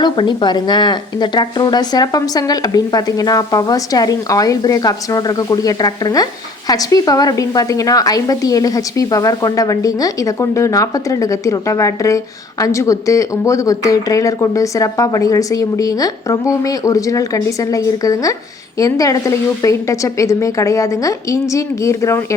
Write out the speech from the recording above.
பண்ணி பாருங்கள். இந்த டிராக்டரோட சிறப்பம்சங்கள் அப்படின்னு பார்த்தீங்கன்னா power steering, oil break ஆப்ஷனோடு இருக்கக்கூடிய டிராக்டருங்க. ஹெச்பி பவர் அப்படின்னு பார்த்தீங்கன்னா 57 ஹெச்பி பவர் கொண்ட வண்டிங்க. இதை கொண்டு 42 கத்தி ரொட்டவேட்ரு, 5 கொத்து, 9 கொத்து ட்ரெய்லர் கொண்டு சிறப்பாக பணிகள் செய்ய முடியுங்க. ரொம்பவுமே ஒரிஜினல் கண்டிஷனில் இருக்குதுங்க. எந்த இடத்துலையும் பெயிண்ட் டச்சப் எதுவுமே கிடையாதுங்க. இன்ஜின், கீர் கிரவுண்ட்.